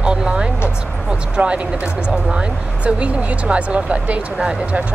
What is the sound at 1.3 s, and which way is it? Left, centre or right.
Speech, right.